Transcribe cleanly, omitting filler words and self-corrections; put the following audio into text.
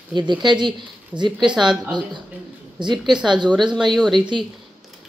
ये देखा है जी, जिप के साथ जोर आजमाई हो रही थी।